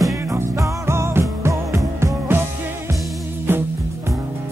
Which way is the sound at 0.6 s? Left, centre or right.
Right.